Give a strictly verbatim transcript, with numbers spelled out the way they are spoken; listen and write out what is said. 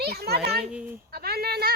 สวย A banana.